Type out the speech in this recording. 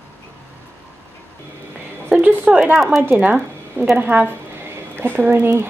So I'm just sorting out my dinner. I'm going to have pepperoni.